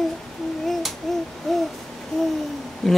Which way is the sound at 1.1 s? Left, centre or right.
Centre.